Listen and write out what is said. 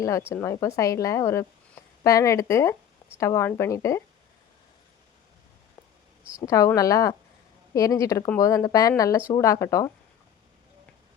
வச்சுருந்தோம். இப்போ சைடில் ஒரு பேன் எடுத்து ஸ்டவ் ஆன் பண்ணிவிட்டு ஸ்டவ் நல்லா எரிஞ்சிட்டு இருக்கும்போது அந்த பேன் நல்லா சூடாகட்டும்.